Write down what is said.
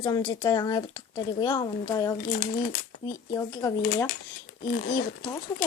점 진짜 양해 부탁드리고요. 먼저 여기가 위에요. 2기부터 소개.